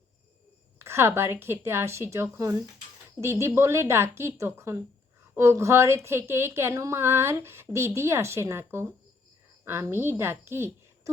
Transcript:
খাবার খেতে আসি যখন, দিদি বলে ডাকি তখন, ও ঘরে থেকে কেন মার দিদি আসে না কো? আমি ডাকি।